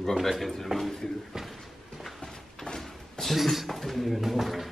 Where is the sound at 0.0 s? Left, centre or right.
Centre.